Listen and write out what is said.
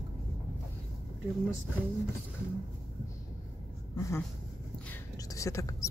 Прям Москва, Москва. Угу. Что-то все так.